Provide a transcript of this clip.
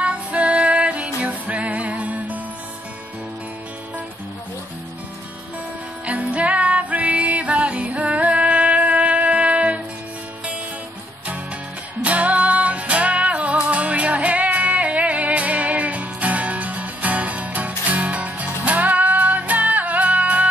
Comfort in your friends, and everybody hurts. Don't throw your head. Oh no.